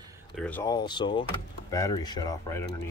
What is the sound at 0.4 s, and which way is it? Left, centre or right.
Speech, centre.